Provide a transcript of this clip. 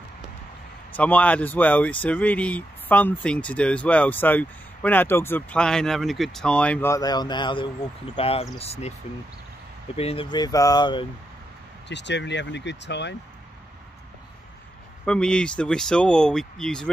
So I might add as well, it's a really fun thing to do as well. So when our dogs are playing and having a good time, like they are now, they're walking about having a sniff and they've been in the river and just generally having a good time. When we use the whistle or we use